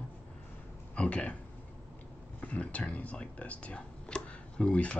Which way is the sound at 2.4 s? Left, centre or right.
Left.